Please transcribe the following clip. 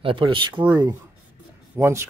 I put a screw, one screw.